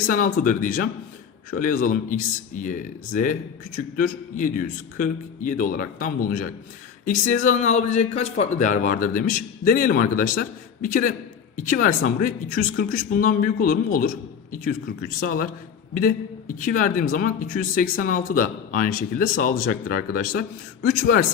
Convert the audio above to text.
286'dır diyeceğim. Şöyle yazalım, x, y, z küçüktür 747 olaraktan bulunacak. X, Y, Z'nin alabilecek kaç farklı değer vardır demiş. Deneyelim arkadaşlar. Bir kere 2 versem buraya 243 bundan büyük olur mu? Olur. 243 sağlar. Bir de 2 verdiğim zaman 286 da aynı şekilde sağlayacaktır arkadaşlar. 3 versem